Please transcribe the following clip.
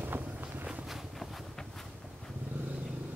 (no speech)